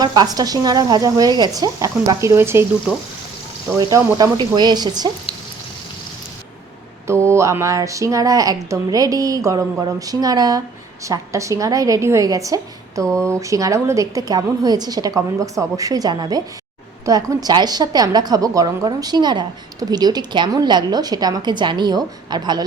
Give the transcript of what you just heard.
আমার 5টা সিঙ্গারা ভাজা হয়ে গেছে, এখন বাকি রয়েছে এই দুটো। তো এটাও মোটামুটি হয়ে এসেছে। তো আমার সিঙ্গারা একদম রেডি, গরম গরম সিঙ্গারা, 7টা সিঙ্গারাই রেডি হয়ে গেছে। তো সিঙ্গারাগুলো দেখতে কেমন হয়েছে সেটা কমেন্ট বক্সে অবশ্যই জানাবে। তো এখন চায়ের সাথে আমরা খাবো গরম গরম সিঙ্গারা। তো ভিডিওটি কেমন লাগলো সেটা আমাকে জানিও, আর ভালো।